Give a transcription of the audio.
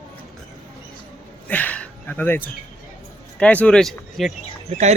आता जायचं. काय सूरज शेठ, काय?